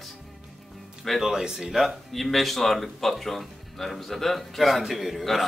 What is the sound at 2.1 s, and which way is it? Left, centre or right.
Speech, centre.